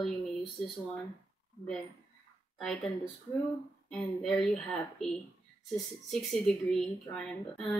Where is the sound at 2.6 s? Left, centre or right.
Centre.